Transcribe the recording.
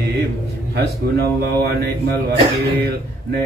Hasbunallah wa ni'mal wakil.